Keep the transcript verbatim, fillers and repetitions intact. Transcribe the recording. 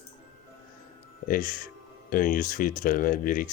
Eş ön yüz filtreleme bir x.